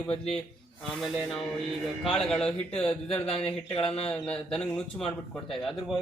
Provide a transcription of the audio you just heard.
ಬದಲಿ ಆಮೇಲೆ ನಾವು ಈಗ ಕಾಳುಗಳು, ಹಿಟ್ಟು, ದ್ವಿದಳ ಧಾನ್ಯ ಹಿಟ್ಟುಗಳನ್ನು ದನಕ್ಕೆ ನುಚ್ಚು ಮಾಡಿಬಿಟ್ಟು ಕೊಡ್ತಾ ಇದ್ದೀವಿ. ಅದ್ರ.